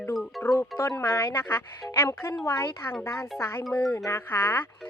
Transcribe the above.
ดูรูปต้นไม้นะคะ แอมขึ้นไว้ทางด้านซ้ายมือนะคะ